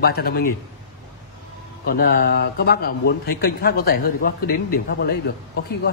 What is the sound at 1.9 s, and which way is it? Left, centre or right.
A man's voice, left.